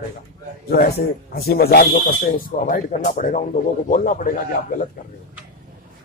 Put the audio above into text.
जो ऐसे हंसी मजाक जो करते हैं इसको अवॉइड करना पड़ेगा, उन लोगों को बोलना पड़ेगा कि आप गलत कर रहे हो।